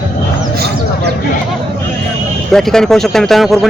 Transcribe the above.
या ठिकाणी पाहू शकता मित्रांनो, परभणी.